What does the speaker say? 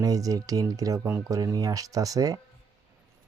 এই যে টিন কীরকম করে নিয়ে আসতেছে।